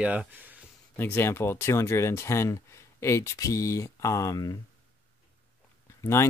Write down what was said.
Example, 210 HP, 9